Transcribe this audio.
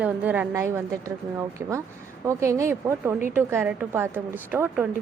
வந்து ரன் ஆகி வந்துட்டுருக்குங்க. ஓகேவா? ஓகேங்க, இப்போது 22 கேரட்டும் பார்த்து முடிச்சிட்டோம். 20.